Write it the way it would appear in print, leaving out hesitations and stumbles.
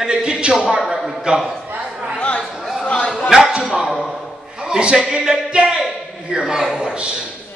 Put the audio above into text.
To get your heart right with God. Not tomorrow. He said, in the day you hear my voice.